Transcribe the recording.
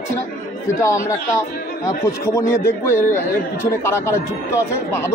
না, সেটা আমরা একটা খোঁজখবর নিয়ে দেখবো এর পিছনে কারা কারা যুক্ত আছে বা আদৌ।